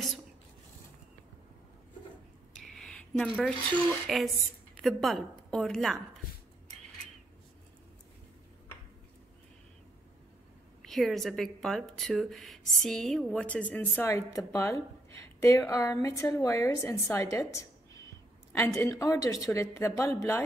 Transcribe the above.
This one. Number two is the bulb or lamp. Here is a big bulb to see what is inside the bulb. There are metal wires inside it, and in order to let the bulb light,